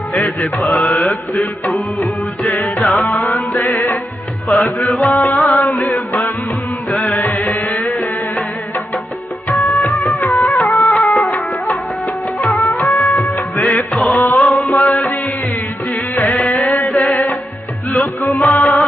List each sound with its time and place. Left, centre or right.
0.1 s music: left
7.2 s music: left
9.5 s music: left
12.4 s music of bollywood: left
13.9 s mantra: centre
14.2 s music: left
16.3 s music: left